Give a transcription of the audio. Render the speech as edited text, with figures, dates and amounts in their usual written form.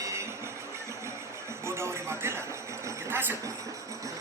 गोदावरी मातेला यथाशक्ती.